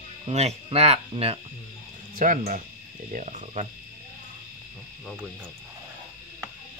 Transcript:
ไง นาบเนี่ย ซ่อนบ่ เดี๋ยวเอาเข้าก่อน ลองเบิ่งครับ